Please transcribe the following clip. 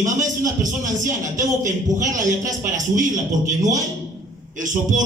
Mi mamá es una persona anciana, tengo que empujarla de atrás para subirla porque no hay el soporte.